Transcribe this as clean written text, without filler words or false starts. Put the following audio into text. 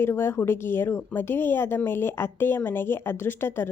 ಇರುವ ಹುಡುಗಿಯರು ಮದುವೆಯಾದ ಮೇಲೆ ಅತ್ತೆಯ ಮನೆಗೆ ಅದೃಷ್ಟ ತರುತ್ತಾರೆ.